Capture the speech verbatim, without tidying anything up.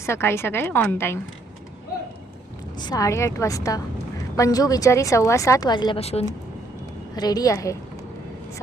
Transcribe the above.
सकाळी सकाळी on time. साडेआठ वाजता. मंजू बिचारी सव्वा सात वाजल्यापासून रेडी आहे.